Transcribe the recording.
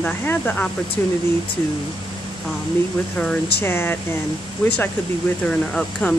I had the opportunity to meet with her and chat, and wish I could be with her in her upcoming.